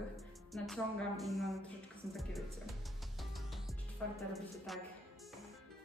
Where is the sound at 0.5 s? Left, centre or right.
Centre.